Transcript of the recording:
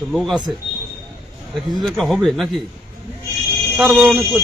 লোক আছে, তা কিছু তো একটা হবে নাকি? তারপরে অনেক।